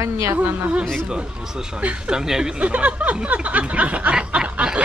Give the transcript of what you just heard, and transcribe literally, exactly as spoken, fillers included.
Понятно, нахуй. Никто услышал. Там не обидно, нормально.